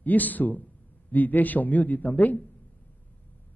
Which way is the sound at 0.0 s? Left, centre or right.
Left.